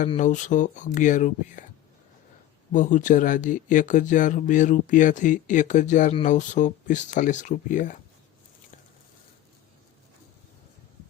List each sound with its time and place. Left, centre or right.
0.0 s speech: left
2.7 s speech: left